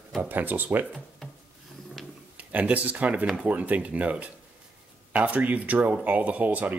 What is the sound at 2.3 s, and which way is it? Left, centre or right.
Speech, right.